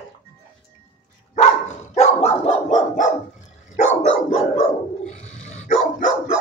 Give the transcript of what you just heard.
(no speech)